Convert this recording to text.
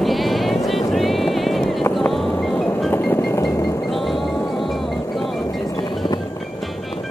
Yes, the thrill is gone, gone, gone to stay.